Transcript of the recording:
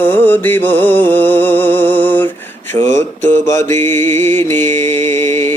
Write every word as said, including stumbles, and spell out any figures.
দিবস সত্যবাদী নিয়ে।